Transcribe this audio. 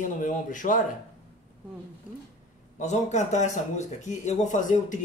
No Meu Ombro Chora? Uhum. Nós vamos cantar essa música aqui. Eu vou fazer o